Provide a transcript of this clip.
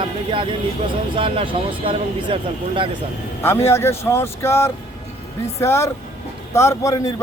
আপনি কি আগে নির্বাচন চান না সংস্কার এবং বিচার চান, কোনটা আগে চান? আমি আগে সংস্কার, বিচার, তারপরে নির্বাচন।